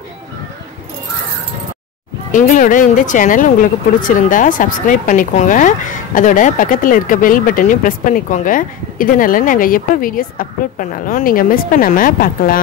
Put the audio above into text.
எங்களோட இந்த சேனல் உங்களுக்கு பிடிச்சிருந்தா சப்ஸ்கிரைப் பண்ணிக்கோங்க. அதோட பக்கத்தில் இருக்க பெல் பட்டனையும் ப்ரெஸ் பண்ணிக்கோங்க. இதனால் நாங்கள் எப்போ வீடியோஸ் அப்லோட் பண்ணாலும் நீங்கள் மிஸ் பண்ணாமல் பார்க்கலாம்.